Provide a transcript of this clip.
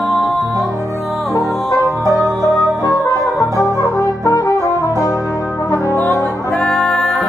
Wrong. Going down.